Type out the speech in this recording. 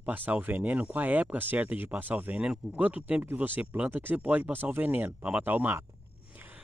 Passar o veneno, qual a época certa de passar o veneno, com quanto tempo que você planta que você pode passar o veneno para matar o mato.